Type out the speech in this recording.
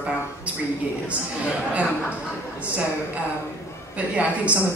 About 3 years. But yeah, I think some of